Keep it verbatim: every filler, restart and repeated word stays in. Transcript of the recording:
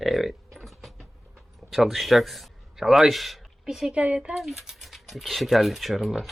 Evet. Çalışacaksın. Çalış. Bir şeker yeter mi? İki şekerli içiyorum ben.